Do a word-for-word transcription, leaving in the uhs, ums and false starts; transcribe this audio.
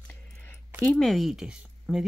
Y medites.